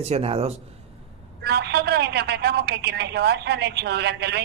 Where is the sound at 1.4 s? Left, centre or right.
Right.